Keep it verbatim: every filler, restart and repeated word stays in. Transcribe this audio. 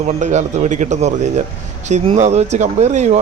പണ്ട് കാലത്ത് വെടിക്കെട്ടെന്ന് പറഞ്ഞു കഴിഞ്ഞാൽ. പക്ഷെ ഇന്ന് അത് വെച്ച് കമ്പയർ ചെയ്യുക.